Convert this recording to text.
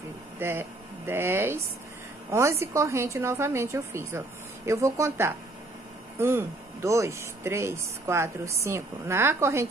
10, 11 correntes novamente eu fiz, ó. Eu vou contar 1, 2, 3, 4, 5. Na corrente.